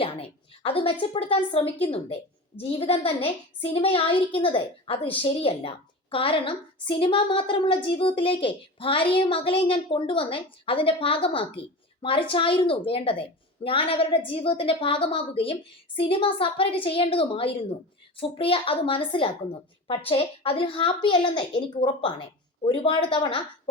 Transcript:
ആണ്. അത് മെച്ചപ്പെടുത്താൻ ശ്രമിക്കുന്നുണ്ട്. ജീവിതം തന്നെ സിനിമയായിരിക്കുന്നത് അത് ശരിയല്ല. കാരണം സിനിമ മാത്രമുള്ള ജീവിതത്തിലേക്ക് ഭാര്യയെയും മകളെയും ഞാൻ കൊണ്ടുവന്ന് അതിന്റെ ഭാഗമാക്കി. മറിച്ചായിരുന്നു വേണ്ടത്. ഞാൻ അവരുടെ ജീവിതത്തിന്റെ ഭാഗമാകുകയും സിനിമ സെപ്പറേറ്റ് ചെയ്യേണ്ടതുമായിരുന്നു. സുപ്രിയ അത് മനസ്സിലാക്കുന്നു. പക്ഷേ അതിൽ ഹാപ്പിയല്ലെന്ന് എനിക്ക് ഉറപ്പാണ്. ഒരുപാട് തവണ.